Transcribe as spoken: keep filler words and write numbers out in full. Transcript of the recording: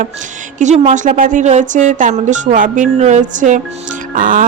কিছু মশলাপাতি রয়েছে, তার মধ্যে সোয়াবিন রয়েছে। আর।